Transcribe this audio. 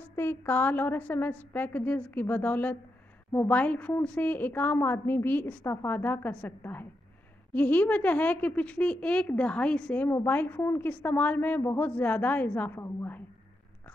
सस्ते कॉल और SMS packages की बदौलत मोबाइल फ़ोन से एक आम आदमी भी इस्तिफ़ादा कर सकता है। यही वजह है कि पिछली एक दहाई से मोबाइल फ़ोन के इस्तेमाल में बहुत ज़्यादा इजाफ़ा हुआ है।